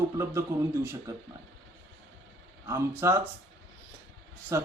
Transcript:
उपलब्ध करून देऊ शकत नाही. आमचाच.